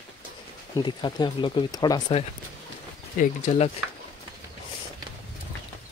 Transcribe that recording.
दिखाते हैं आप लोग को भी थोड़ा सा एक झलक।